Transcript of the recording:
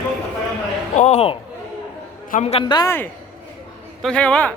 โอ้โห ทำกันได้ ต้องใช้คำว่า